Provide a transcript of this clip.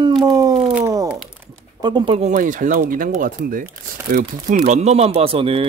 뭐 뻘건뻘건하니 잘 나오긴 한 것 같은데, 부품 런너만 봐서는.